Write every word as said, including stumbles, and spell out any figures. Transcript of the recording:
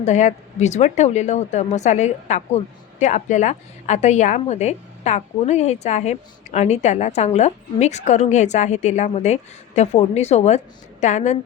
दह्यात भिजवत ठेवलेलं होतं मसाले टाकून, ते आपल्याला आता यामध्ये टाकून घ्यायचं आहे आणि त्याला चांगलं मिक्स करून घ्यायचं आहे तेलामध्ये त्या फोडणीसोबत. त्यानंतर.